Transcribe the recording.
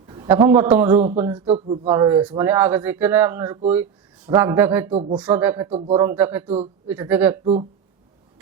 এখন বর্তমান রোগীর কন্ডিশন তো খুব ভালো হয়ে গেছে। মানে আগে যেখানে আপনার কই রাগ দেখাইতো, গুসা দেখাইতো, গরম দেখাইতো, এটা থেকে একটু।